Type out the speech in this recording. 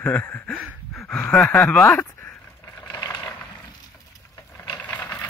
Wat?